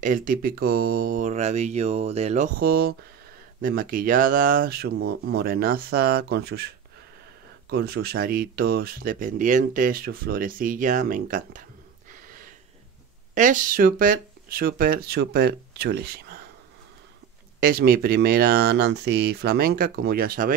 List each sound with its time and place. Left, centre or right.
0.0 s speech: right
7.7 s speech: right
13.3 s speech: right
17.6 s speech: right